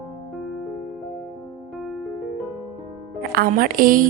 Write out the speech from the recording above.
আমার এই